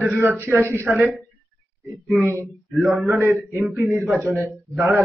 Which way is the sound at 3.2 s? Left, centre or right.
Right.